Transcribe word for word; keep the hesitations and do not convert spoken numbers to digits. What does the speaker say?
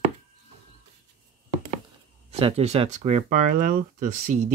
Set your set square parallel to C D.